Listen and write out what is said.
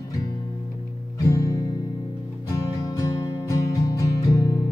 (no speech)